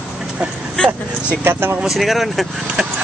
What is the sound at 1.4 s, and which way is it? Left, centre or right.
Speech, right.